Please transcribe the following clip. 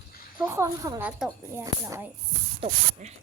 ทุกคนของเราตกเรียบร้อย ตกนะ